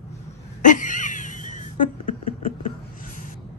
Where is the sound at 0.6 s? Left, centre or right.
Left.